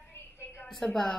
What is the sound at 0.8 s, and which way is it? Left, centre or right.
Mantra, centre.